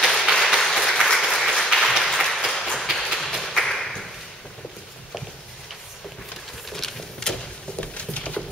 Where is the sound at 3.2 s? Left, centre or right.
Centre.